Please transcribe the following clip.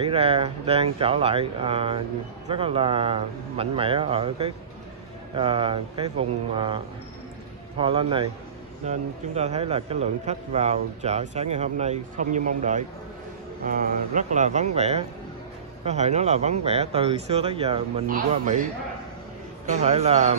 Ra đang trở lại rất là mạnh mẽ ở cái vùng Portland này, nên chúng ta thấy là cái lượng khách vào chợ sáng ngày hôm nay không như mong đợi, rất là vắng vẻ, có thể nói là vắng vẻ từ xưa tới giờ mình qua Mỹ, có thể là.